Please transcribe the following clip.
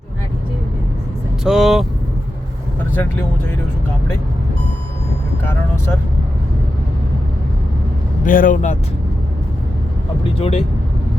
સો urgently હું જઈ રહ્યો છું ગામડે કારણોસર. ભૈરવનાથ આપણી જોડે.